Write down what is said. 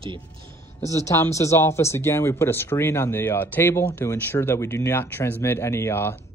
This is Thomas's office. Again, we put a screen on the table to ensure that we do not transmit any